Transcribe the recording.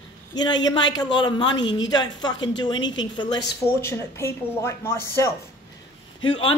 You know, you make a lot of money and you don't fucking do anything for less fortunate people like myself, who I'm